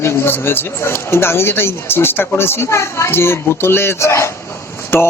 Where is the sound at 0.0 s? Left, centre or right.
Left.